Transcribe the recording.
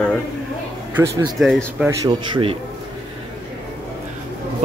Christmas Day special treat.